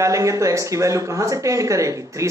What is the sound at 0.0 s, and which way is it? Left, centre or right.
Speech, right.